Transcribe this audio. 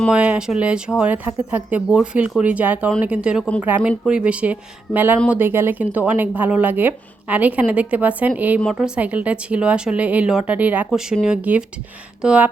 সময় আসলে শহরে থাকতে থাকতে বোর ফিল করি, যার কারণে কিন্তু এরকম গ্রামীণ পরিবেশে মেলার মধ্যে গেলে কিন্তু অনেক ভালো লাগে। আর এখানে দেখতে পাচ্ছেন এই মোটর সাইকেলটা ছিল আসলে এই লটারির আকর্ষণীয় গিফট। তো।